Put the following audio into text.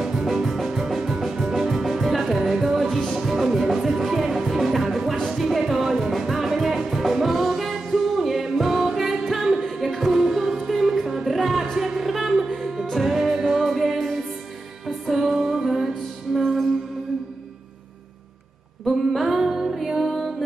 Dlatego dziś pomiędzy tkwię i tak właściwie to nie ma mnie. Nie mogę tu, nie mogę tam, jak kółko w tym kwadracie trwam. Do czego więc pasować mam? Bo marionetka.